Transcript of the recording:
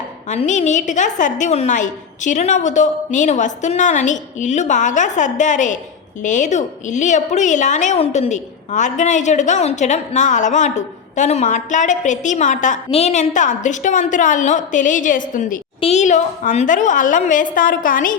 అన్నీ నీట్గా సర్ది ఉన్నాయి. చిరునవ్వుతో నేను వస్తున్నానని ఇల్లు బాగా సర్దారే. లేదు, ఇల్లు ఎప్పుడూ ఇలానే ఉంటుంది. ఆర్గనైజ్డ్గా ఉంచడం నా అలవాటు. తను మాట్లాడే ప్రతి మాట నేనెంత అదృష్టవంతురాలినో తెలియజేస్తుంది. టీలో అందరూ అల్లం వేస్తారు కానీ.